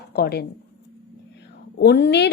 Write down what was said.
করেন। অন্যের।